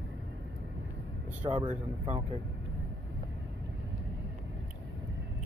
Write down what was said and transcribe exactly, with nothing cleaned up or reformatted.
The strawberries and the funnel cake.